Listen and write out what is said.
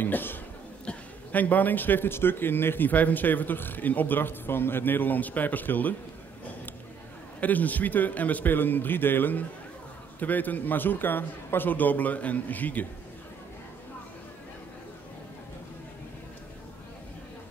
Henk Banning schreef dit stuk in 1975 in opdracht van het Nederlands Pijpersgilde. Het is een suite en we spelen drie delen, te weten Mazurka, Paso Doble en Gigue.